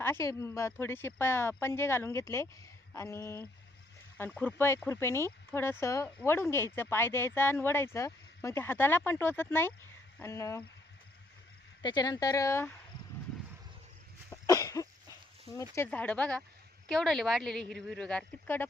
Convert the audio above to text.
असे थोडेसे पंजे घालून घेतले आणि आणि खुरपेनी थोडंसं वडून घ्यायचं, पाय द्यायचा आणि वडायचं, मग ते हाताला पण टोचत नाही. आणि त्याच्यानंतर मिरचे झाडं बघा केवढले वाढलेले, हिरवी हिरवीगार, कितकं.